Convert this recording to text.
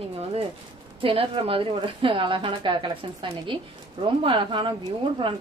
நீங்கள் வந்து திணற மாதிரி ஒரு அழகான கலெக்ஷன்ஸ் தான் இன்னைக்கு. ரொம்ப அழகான பியூட்டிஃபுல்லான.